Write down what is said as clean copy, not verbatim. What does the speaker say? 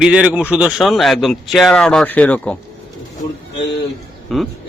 এরকম সুদর্শন, একদম চেহারাটা সেরকম। হুম।